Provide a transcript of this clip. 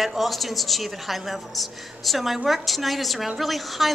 That all students achieve at high levels. So my work tonight is around really high